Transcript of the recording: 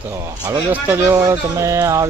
તો હાલો દોસ્તો, જો તમે આ.